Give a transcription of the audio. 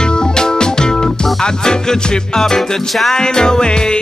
I took a trip up to China way.